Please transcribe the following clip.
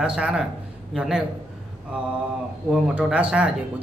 Dab sab na. Yog nej ua mus rau dab sab ces kuv.